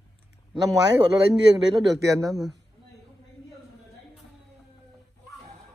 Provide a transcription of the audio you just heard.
Năm ngoái bọn nó đánh liêng đấy nó được tiền lắm mà.